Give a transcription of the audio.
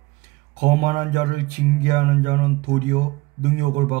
거만한 자를 징계하는 자는 도리어 능욕을 받고.